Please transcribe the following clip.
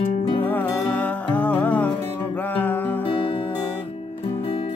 Bra.